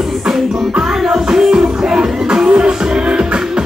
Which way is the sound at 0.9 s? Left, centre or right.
Centre.